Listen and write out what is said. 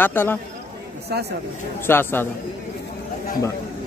दाताला? 6-7. 6-6. बर.